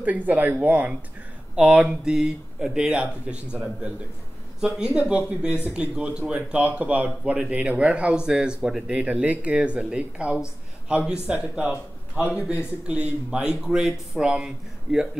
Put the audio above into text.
Things that I want on the data applications that I'm building. So in the book, we basically go through and talk about what a data warehouse is, what a data lake is, a lakehouse, how you set it up, how you basically migrate from